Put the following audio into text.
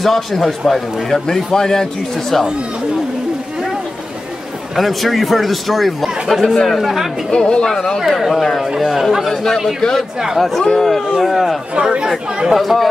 Auction house, by the way. You have many fine antiques to sell. And I'm sure you've heard of the story of... Look at that. Oh, hold on, I'll get one there. Oh, yeah. Oh, doesn't that look good? That's good, yeah. Perfect.